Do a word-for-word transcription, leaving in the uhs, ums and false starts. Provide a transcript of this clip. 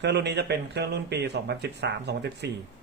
เครื่องรุ่นนี้จะเป็นเครื่องรุ่นปี สองพันสิบสาม สองพันสิบสี่